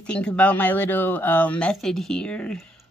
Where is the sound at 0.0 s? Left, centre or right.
Centre.